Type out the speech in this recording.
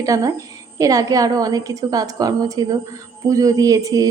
সেটা নয়, এর আগে আরও অনেক কিছু কাজকর্ম ছিল, পুজো দিয়েছি।